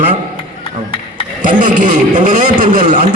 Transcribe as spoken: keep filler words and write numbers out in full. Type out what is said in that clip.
தந்தைக்கு பொங்கலோ பொங்கல். அந்த.